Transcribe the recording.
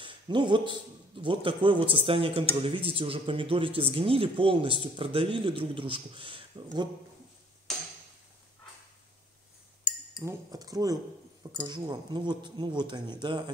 Ну вот такое вот состояние контроля. Видите, уже помидорики сгнили полностью, продавили друг дружку. Вот, ну, открою, покажу вам. Ну вот они, да.